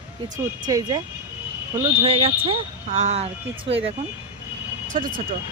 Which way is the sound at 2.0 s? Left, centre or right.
Right.